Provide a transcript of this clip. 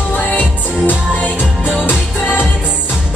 Away tonight, no regrets.